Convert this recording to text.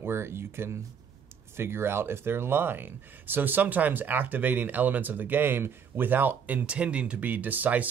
Where you can figure out if they're lying. So sometimes activating elements of the game without intending to be decisive.